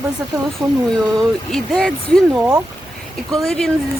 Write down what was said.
Зателефоную. Іде дзвінок, і коли він